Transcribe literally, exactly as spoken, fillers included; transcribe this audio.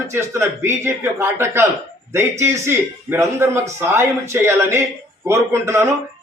చేస్తున్న బీజేపీ యొక్క ఆటకాలు దయచేసి మీరందరూ మాకు సహాయం చేయాలని కోరుకుంటున్నాను.